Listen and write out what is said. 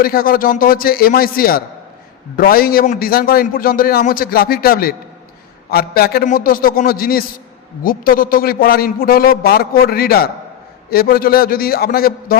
পরীক্ষা করার যন্ত্র হচ্ছে MICR। Drawing এবং ডিজাইন করার ইনপুট যন্ত্রের নাম হচ্ছে গ্রাফিক ট্যাবলেট। আর প্যাকেট মধ্যস্থ কোনো জিনিস গুপ্ত তথ্যগুলি পড়ার ইনপুট হলো বারকোড রিডার। এরপরে চলে যদি আপনাকে।